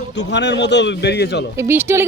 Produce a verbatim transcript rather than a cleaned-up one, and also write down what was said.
তুফানের মতো বেরিয়ে চলো। এই বৃষ্টি হলে।